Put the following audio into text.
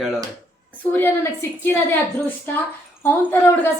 ಹೇಳೋರೆ. ಸೂರ್ಯ ನನಗೆ ಸಿಕ್ಕಿರೋದೇ ಅದೃಷ್ಟ. ಅವನ ಥರ ಹುಡುಗ.